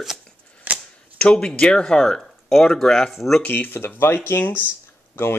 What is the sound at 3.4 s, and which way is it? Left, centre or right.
Speech, left.